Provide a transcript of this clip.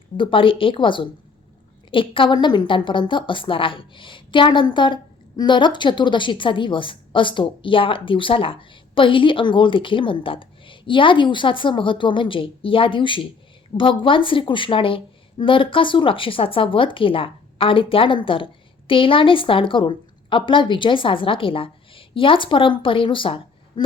दुपारी 1 वाजून 51 मिनिटांपर्यंत असणार आहे. त्यानंतर नरक चतुर्दशीचा दिवस असतो. या दिवसाला पहिली अंघोळ देखील म्हणतात. या दिवसाचं महत्त्व म्हणजे या दिवशी भगवान श्रीकृष्णाने नरकासूर राक्षसाचा वध केला आणि त्यानंतर तेलाने स्नान करून आपला विजय साजरा केला. याच परंपरेनुसार.